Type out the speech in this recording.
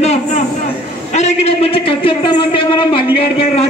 అరే ఇక్కడ మంచి కష్టం అంటే మనం మళ్ళీ.